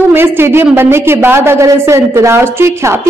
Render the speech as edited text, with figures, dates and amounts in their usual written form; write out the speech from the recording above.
में स्टेडियम बनने के बाद अगर इसे अंतर्राष्ट्रीय ख्याति।